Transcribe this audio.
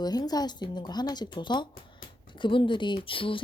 행사할 수 있는 걸 하나씩 줘서 그분들이 주